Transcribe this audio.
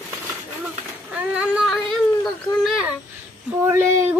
ନାଇଁ ଦେଖନେ ପଳେଇ।